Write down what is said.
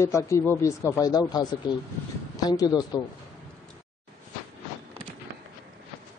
ताकि वो भी इसका फ़ायदा उठा सकें। Thank you दोस्तों।